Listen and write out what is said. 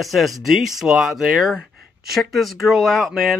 SSD slot there. Check this girl out, man.